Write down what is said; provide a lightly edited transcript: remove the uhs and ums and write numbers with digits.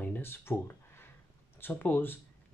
-4. Suppose